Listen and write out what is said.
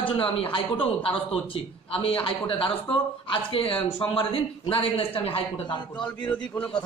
জন্য আমি হাইকোর্টেও দ্বারস্থ হচ্ছি। আমি হাইকোর্টে দ্বারস্থ আজকে সোমবারের দিন ওনার এগেনস্টে আমি হাইকোর্টে দাঁড় দল বিরোধী কোনো কথা।